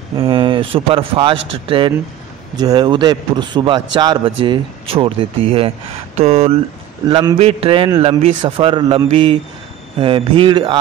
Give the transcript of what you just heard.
Superfast train जो है उदयपुर सुबह 4 बजे छोड़ देती है। तो लंबी ट्रेन, लंबी सफ़र, लंबी भीड़।